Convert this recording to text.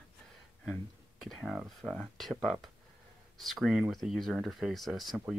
And you could have a tip-up screen with a user interface, a simple